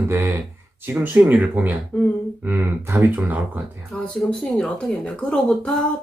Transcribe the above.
지금 수익률을 보면 답이 좀 나올 것 같아요. 아, 지금 수익률 어떻게 했나요? 그로부터.